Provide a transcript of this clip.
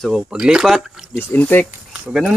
So paglipat, disinfect. So ganun.